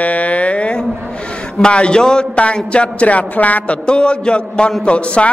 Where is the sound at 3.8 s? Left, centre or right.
Centre.